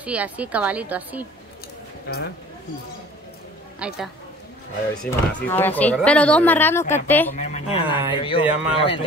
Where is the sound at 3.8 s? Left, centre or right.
Centre.